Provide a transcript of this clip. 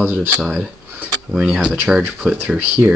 Positive side, when you have a charge put through here.